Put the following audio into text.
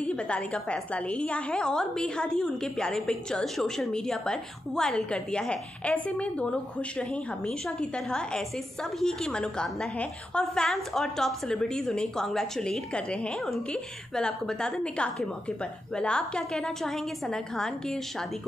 बताने का फैसला ले लिया है और बेहद ही उनके प्यारे pictures social media पर वायरल कर दिया है। ऐसे में दोनों खुश रहें हमेशा की तरह, ऐसे सभी की मनोकामना है और फैंस और टॉप सेलिब्रिटीज उन्हें कॉन्ग्रेचुलेट कर रहे हैं उनके, वेल आपको बता दें, निकाह के मौके पर। वेल आप क्या कहना चाहेंगे सना खान के शादी को?